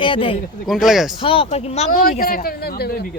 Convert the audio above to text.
দেয়। কোন ক্লাস? হ্যাঁ, কয় কি মাধ্যমিক গেছে।